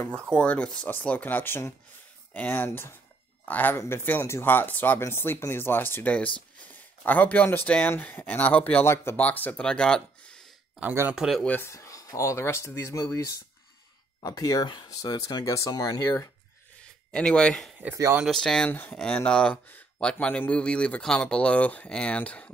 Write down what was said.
Record with a slow connection, and I haven't been feeling too hot, so I've been sleeping these last 2 days. I hope you understand, and I hope y'all like the box set that I got. I'm going to put it with all the rest of these movies up here, so it's going to go somewhere in here. Anyway, if y'all understand and like my new movie, leave a comment below and